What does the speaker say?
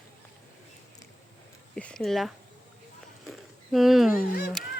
বিসমিল্লাহ।